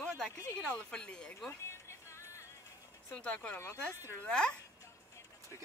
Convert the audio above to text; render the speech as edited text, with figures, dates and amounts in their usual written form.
Det er ikke sikkert alle får Lego som tar koronatest, tror du det? Tror ikke.